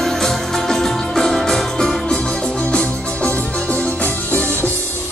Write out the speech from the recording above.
(no speech)